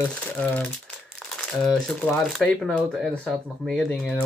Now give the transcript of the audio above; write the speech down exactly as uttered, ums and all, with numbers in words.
Uh, uh, chocolade, pepernoten en er zaten nog meer dingen in.